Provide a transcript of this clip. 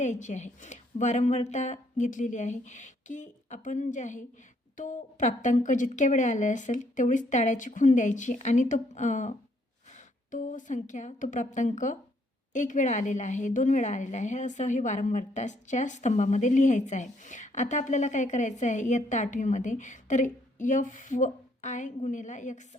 द्यायची आहे. वारंवारता घेतलेली आहे की आपण जे आहे तो प्राप्तांक जितक्या वेळा आला असेल तेवढीच ताळ्याची खूण द्यायची आणि तो संख्या, तो प्राप्तांक एक वेळा आलेला आहे, दोन वेळा आलेला आहे असं हे वारंवारताच्या स्तंभामध्ये लिहायचं आहे. आता आपल्याला काय करायचं आहे इयत्ता आठवीमध्ये, तर FI गुणिला एक्स.